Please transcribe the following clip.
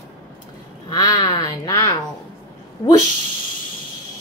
Ah, now. Whoosh.